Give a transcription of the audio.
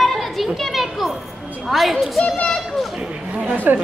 ಜಿಂಕೆ ಬೇಕು. ಆಯಿತು.